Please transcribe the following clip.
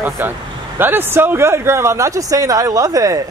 Okay. That is so good, Grandma. I'm not just saying that. I love it.